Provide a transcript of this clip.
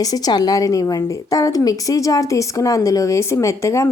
వేసి చల్లారనివ్వండి. తర్వాత mixie jar తీసుకుని అందులో వేసి మెత్తగా.